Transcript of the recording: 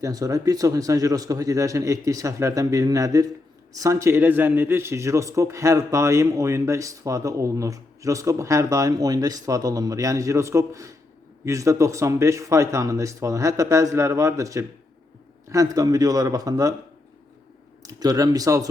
Sonra bir çox insan jiroskopa gedərkən etdiyi səhvlərdən biri nədir? Sanki elə zənn edir ki, jiroskop hər daim oyunda istifadə olunur. Jiroskop hər daim oyunda istifadə olunmur. Yəni jiroskop %95 fight anında istifadə olunur. Hətta bəziləri vardır ki, handgun videolara baxanda görürəm, misal üçün.